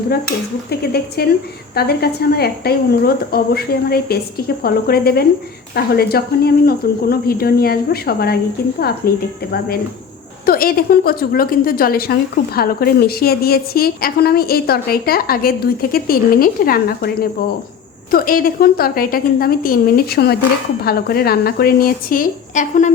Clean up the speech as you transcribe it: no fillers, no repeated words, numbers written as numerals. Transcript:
বন্ধুরা ফেসবুক থেকে দেখছেন তাদের কাছে আমার একটাই অনুরোধ, অবশ্যই আমার এই পেজটিকে ফলো করে দেবেন, তাহলে যখনই আমি নতুন কোনো ভিডিও নিয়ে আসবো সবার আগে কিন্তু আপনিই দেখতে পাবেন। তো এই দেখুন কচুগুলো কিন্তু জলের সঙ্গে খুব ভালো করে মিশিয়ে দিয়েছি। এখন আমি এই তরকারিটা আগে 2 থেকে 3 মিনিট রান্না করে নেব। তো এই দেখুন তরকারিটা কিন্তু আমি 3 মিনিট সময় ধরে খুব ভালো করে রান্না করে নিয়েছি। এখন আমি